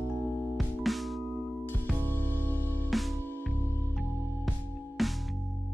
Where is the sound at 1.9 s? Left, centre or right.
Left.